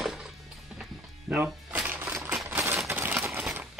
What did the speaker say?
No.